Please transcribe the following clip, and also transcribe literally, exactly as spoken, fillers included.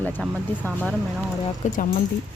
ചമ്മന്തി സാമ്പാറും വേണം. ഒരാൾക്ക് ചമ്മന്തി.